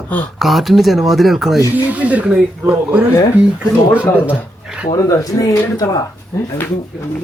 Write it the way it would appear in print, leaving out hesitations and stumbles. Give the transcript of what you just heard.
കാറ്റിന്റെ ജനവാതിൽ ഇളക്കണായി. ഫോണെന്താ? നേരെടുത്തളാ.